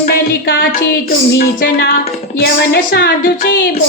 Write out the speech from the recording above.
पुंडलिकाची तुम्हीच ना यवन साधूचे.